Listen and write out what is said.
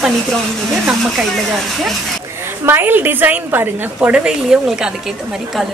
பண்ணிக்கிறோங்கிறது நம்ம கையில் தான் இருக்குது. மயில் டிசைன் பாருங்க, புடவையிலேயே உங்களுக்கு அதுக்கேற்ற மாதிரி கலர்.